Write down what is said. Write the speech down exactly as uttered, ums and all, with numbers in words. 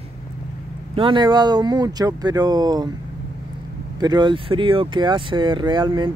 No ha nevado mucho, pero, pero el frío que hace realmente.